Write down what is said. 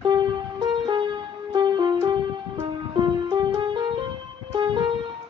(no speech)